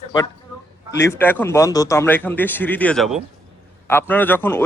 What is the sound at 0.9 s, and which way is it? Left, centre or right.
Speech, centre.